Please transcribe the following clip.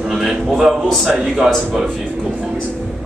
You know what I mean? Although I will say you guys have got a few cool things.